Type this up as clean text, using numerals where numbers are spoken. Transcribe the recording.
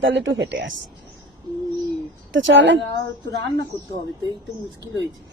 তাহলে একটু হেঁটে আসি। তো চলেন। আর তো রান্না করতে হবে তো, এই তো মুশকিল হয়েছে।